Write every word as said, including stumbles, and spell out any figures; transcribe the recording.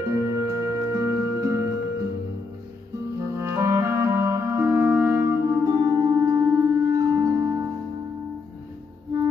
(no speech)